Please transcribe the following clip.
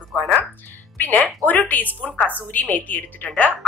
കൊടുക്കുകയാണ്. പിന്നെ 1 ടീസ്പൂൺ കസൂരി മേത്തി എടുത്തിട്ടുണ്ട്.